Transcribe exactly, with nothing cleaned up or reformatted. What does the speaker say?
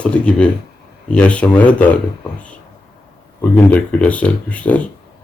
Gibi yaşamaya davet var. Bugün de küresel güçler.